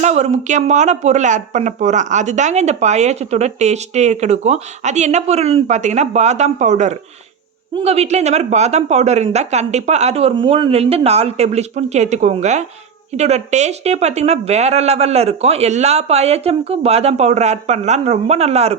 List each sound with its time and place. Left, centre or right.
0.0 s speech: right